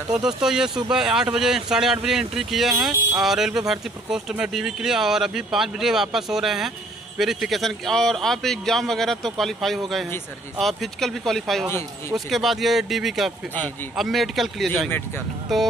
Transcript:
तो दोस्तों ये सुबह 8 बजे 8:30 बजे एंट्री किए हैं और रेलवे भर्ती प्रकोष्ठ में डीवी के लिए, और अभी 5 बजे वापस हो रहे हैं वेरिफिकेशन। और आप एग्जाम वगैरह तो क्वालिफाई हो गए हैं? जी सर, जी। और फिजिकल भी क्वालिफाई हो गए, उसके बाद ये डीवी का जी। अब मेडिकल के लिए जाएंगे। मेडिकल। तो।